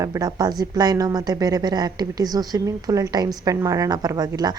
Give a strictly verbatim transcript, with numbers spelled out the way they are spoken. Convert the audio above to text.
ಬಿಡಪ್ಪ, zip line ಮತ್ತು ಬೇರೆ ಬೇರೆ ಆ್ಯಕ್ಟಿವಿಟೀಸು, ಸ್ವಿಮ್ಮಿಂಗ್ ಪೂಲಲ್ಲಿ ಟೈಮ್ ಸ್ಪೆಂಡ್ ಮಾಡೋಣ, ಪರವಾಗಿಲ್ಲ.